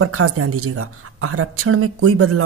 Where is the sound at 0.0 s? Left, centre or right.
Right.